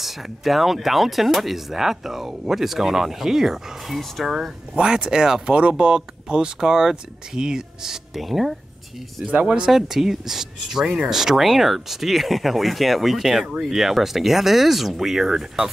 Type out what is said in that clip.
Downton. What is that though? What is going on here? Tea stirrer. What? A photo book, postcards, tea stainer? Tea Is that what it said? Tea strainer. Strainer. We can't read. Yeah, interesting. Yeah, that is weird.